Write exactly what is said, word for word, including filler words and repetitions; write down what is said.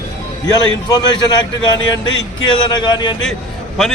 ఇవాళ information act కానివ్వండి, ఇంకేదైనా కానివ్వండి, పని.